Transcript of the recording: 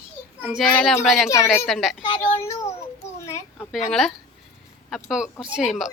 5:15 ആകുമ്പോഴാണ് ഞങ്ങൾക്ക് അവിടെ എത്തണ്ടേ. അപ്പോൾ ഞങ്ങൾ കുറച്ച് കഴിയുമ്പോൾ.